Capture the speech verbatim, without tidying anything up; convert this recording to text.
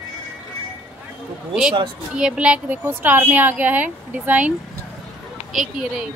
तो बहुत एक सारा स्टॉक। ये ब्लैक देखो स्टार में आ गया है डिजाइन, एक ये रहेगा।